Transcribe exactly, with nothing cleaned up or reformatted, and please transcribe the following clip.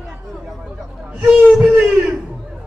You believe.